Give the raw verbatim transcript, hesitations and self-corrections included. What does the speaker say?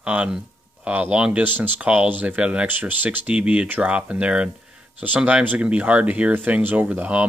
On uh, long distance calls, they've got an extra six decibels of drop in there, and so sometimes it can be hard to hear things over the hum.